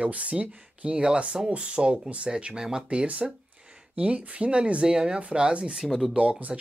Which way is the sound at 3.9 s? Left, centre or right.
Right.